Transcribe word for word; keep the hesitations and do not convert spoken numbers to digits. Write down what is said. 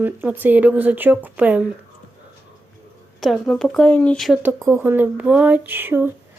Оцей рюкзачок Пем. Так, ну, поки я нічого такого не бачу.